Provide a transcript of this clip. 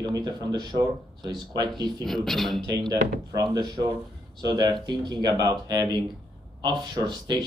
Kilometers from the shore, so it's quite difficult to maintain them from the shore. So they're thinking about having offshore stations.